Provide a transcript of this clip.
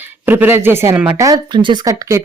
Prepare చేశాను అనమాట. Princess కట్కి.